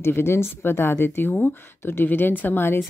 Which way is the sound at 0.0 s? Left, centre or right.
Left.